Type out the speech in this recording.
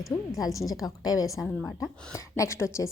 దాల్చిన చెక్క ఒకటే వేసాను అనమాట. నెక్స్ట్ వచ్చేసి.